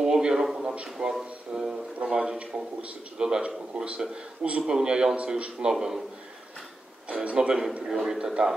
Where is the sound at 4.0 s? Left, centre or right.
Centre.